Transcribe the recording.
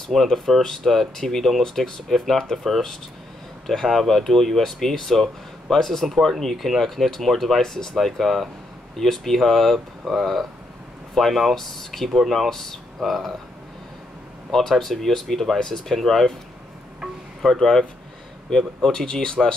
One of the first TV dongle sticks, if not the first, to have a dual USB. So why is this important? You can connect to more devices like USB hub, FlyMouse, keyboard mouse, all types of USB devices, pen drive, hard drive. We have OTG slash